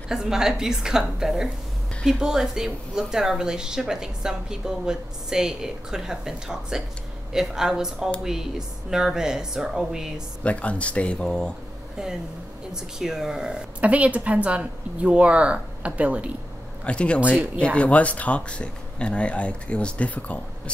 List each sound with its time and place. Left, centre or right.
0.1 s speech: centre
10.4 s speech: centre
12.7 s speech: centre
16.8 s speech: centre